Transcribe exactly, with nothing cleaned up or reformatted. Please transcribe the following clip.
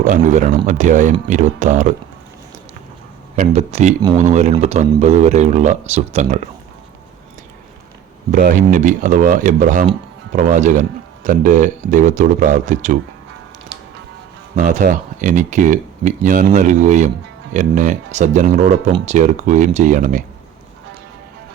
ഖുർആൻ വിവരണം അധ്യായം ഇരുപത്താറ്, എൺപത്തി മൂന്ന് മുതൽ എൺപത്തി ഒൻപത് വരെയുള്ള സൂക്തങ്ങൾ. ഇബ്രാഹിം നബി അഥവാ എബ്രഹാം പ്രവാചകൻ തന്റെ ദൈവത്തോട് പ്രാർത്ഥിച്ചു: നാഥ, എനിക്ക് വിജ്ഞാനം നൽകുകയും എന്നെ സജ്ജനങ്ങളോടൊപ്പം ചേർക്കുകയും ചെയ്യണമേ.